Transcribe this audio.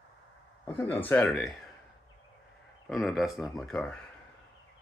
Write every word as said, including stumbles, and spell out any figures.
I'll come down Saturday. I'm not dusting off my car.